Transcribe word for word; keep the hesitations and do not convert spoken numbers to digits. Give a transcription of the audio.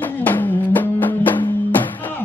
Lórí.